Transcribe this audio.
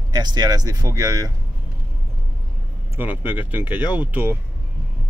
Ezt jelezni fogja ő. Van ott mögöttünk egy autó.